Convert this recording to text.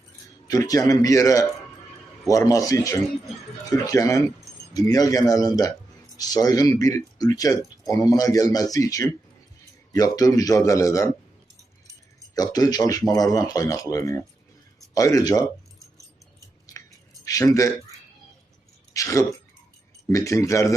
Türkiye'nin bir yere varması için, Türkiye'nin dünya genelinde saygın bir ülke konumuna gelmesi için yaptığı mücadeleden, yaptığı çalışmalardan kaynaklanıyor. Ayrıca şimdi çıkıp mitinglerde